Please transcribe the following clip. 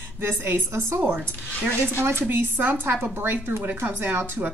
This Ace of Swords. There is going to be some type of breakthrough when it comes down to a